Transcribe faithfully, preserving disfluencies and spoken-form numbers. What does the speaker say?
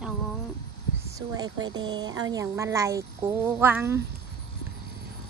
น้องช่วยข่อยแด่เอาหยังมาไล่กวาง